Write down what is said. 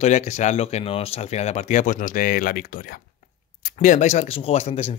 Que será lo que nos al final de la partida pues nos dé la victoria. Bien, vais a ver que es un juego bastante sencillo.